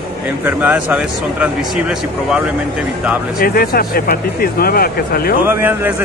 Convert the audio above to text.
Enfermedades a veces son transmisibles y probablemente evitables. ¿Es de esa hepatitis nueva que salió? Todavía es